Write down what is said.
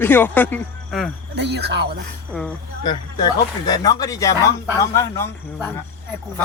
พี่ออน ได้ยินข่าวนะ เออ แต่น้องก็ดีใจน้องน้องเขาน้อง ฟังไอ้กู